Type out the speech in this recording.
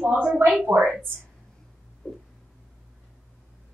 Walls or whiteboards.